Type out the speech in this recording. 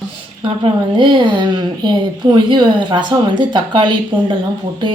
அப்புறம் வந்து இது ரசம் வந்து தக்காளி பூண்டெல்லாம் போட்டு.